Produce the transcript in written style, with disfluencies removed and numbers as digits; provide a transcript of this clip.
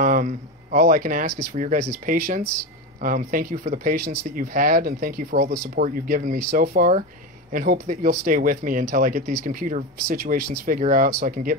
All I can ask is for your guys' patience. Thank you for the patience that you've had, and thank you for all the support you've given me so far, and hope that you'll stay with me until I get these computer situations figured out so I can get